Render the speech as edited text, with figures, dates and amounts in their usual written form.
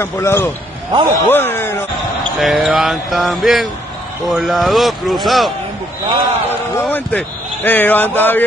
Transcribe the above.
Por la 2. Vamos. Bueno. Levantan bien por la 2, cruzado. Nuevamente. Levanta bien.